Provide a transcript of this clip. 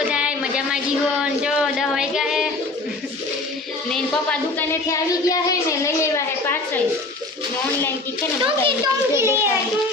બધાય મજામાં જી હો? ને જો 10 વાગ્યા હે ને એન પપ્પા દુકાનેથી આવી ગયા હે ને લઈ આવ્યા હે પાર્સલ ને ઓનલાઈન છે ને મગાવી.